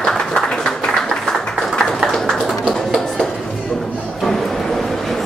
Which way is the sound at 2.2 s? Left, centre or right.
Left.